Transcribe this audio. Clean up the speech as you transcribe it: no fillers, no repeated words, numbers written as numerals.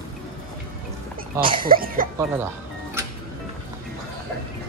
あ、そうだ、ここからだ。